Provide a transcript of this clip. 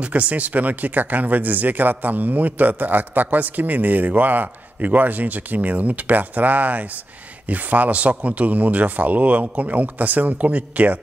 Fica sempre esperando o que a Carmen vai dizer, que ela está muito, tá quase que mineira, igual a gente aqui em Minas, muito pé atrás, e fala só quando todo mundo já falou, está sendo um come quieto.